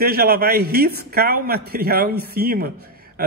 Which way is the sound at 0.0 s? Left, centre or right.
Right.